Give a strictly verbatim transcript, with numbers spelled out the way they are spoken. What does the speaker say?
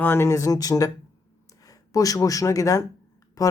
Hanenizin içinde. Boşu boşuna giden.